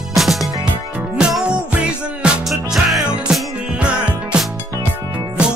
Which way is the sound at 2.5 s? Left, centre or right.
Centre.